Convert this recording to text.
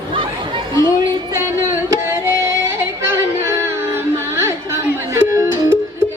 मुळीच नव्हतं रे कान्हा माझ्या मना.